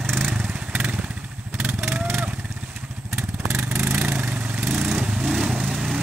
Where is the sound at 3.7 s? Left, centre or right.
Right.